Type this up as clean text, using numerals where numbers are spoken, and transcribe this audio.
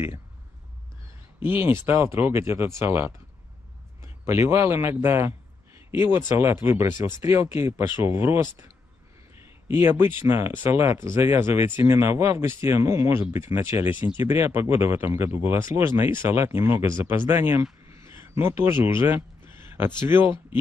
И не стал трогать этот салат. Поливал иногда. И вот салат выбросил стрелки, пошел в рост. И обычно салат завязывает семена в августе, ну, может быть, в начале сентября. Погода в этом году была сложная, и салат немного с запозданием, но тоже уже отцвел.